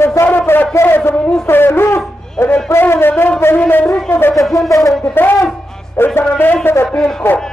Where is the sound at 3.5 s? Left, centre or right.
Left.